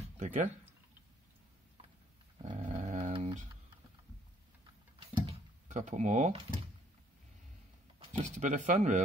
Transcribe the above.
Bigger. And a couple more. Just a bit of fun, really.